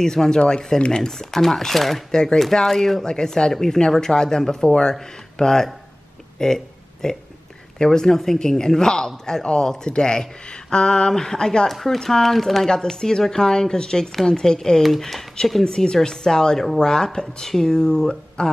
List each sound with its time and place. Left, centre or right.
0.0 s speech: centre
1.1 s speech: centre
2.0 s speech: centre
6.3 s a sound: centre
7.8 s speech: centre
14.8 s speech: centre
15.6 s speech: centre